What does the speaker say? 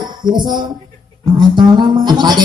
Sini so. Nah, eta mah.